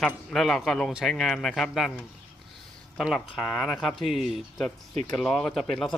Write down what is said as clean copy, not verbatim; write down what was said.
ครับแล้วเราก็ลงใช้งานนะครับ ด้าน สำหรับขานะครับที่จะติดกับล้อก็จะเป็นลักษ